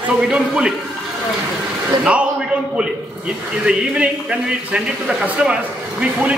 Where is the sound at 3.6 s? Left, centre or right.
Centre.